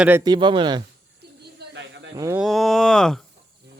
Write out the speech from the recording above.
ได้ทิปบ่มื้อน่ะ ได้ครับ ได้ โอ้